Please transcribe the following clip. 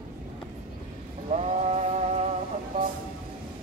الله أكبر.